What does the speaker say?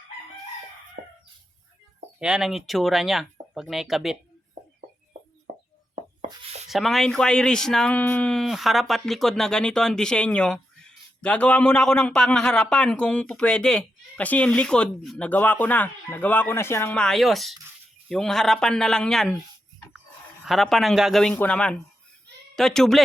Yan ang itsura niya pag naikabit. Sa mga inquiries ng harap at likod na ganito ang disenyo, gagawa muna ako ng pangharapan kung pwede. Kasi yung likod, nagawa ko na. Nagawa ko na siya ng maayos. Yung harapan na lang yan. Harapan ang gagawin ko naman. Ito, tubeless.